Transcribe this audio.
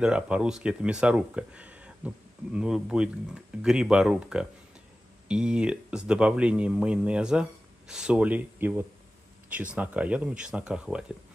А по-русски это мясорубка. Ну, будет гриборубка. И с добавлением майонеза, соли и вот чеснока. Я думаю, чеснока хватит.